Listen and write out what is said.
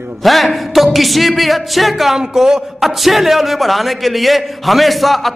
है। तो किसी भी अच्छे काम को अच्छे लेवल पे बढ़ाने के लिए हमेशा।